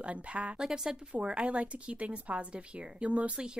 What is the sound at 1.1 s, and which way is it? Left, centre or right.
Speech, right.